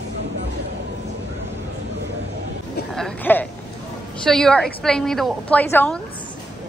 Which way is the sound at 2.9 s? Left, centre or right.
Centre.